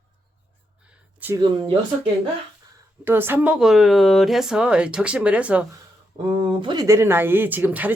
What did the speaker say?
지금 6개인가? 또 삽목을 해서 적심을 해서 뿌리 내린 아이 지금 자리.